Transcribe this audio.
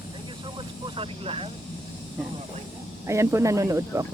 Thank you so much po sa ating lahat. Ayan po, nanonood po ako.